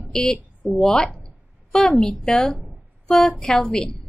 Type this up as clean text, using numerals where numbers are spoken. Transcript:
8 watt per meter per Kelvin.